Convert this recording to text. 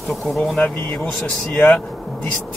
Coronavirus sia